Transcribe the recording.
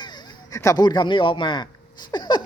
ถ้าพูดคำนี้ออกมา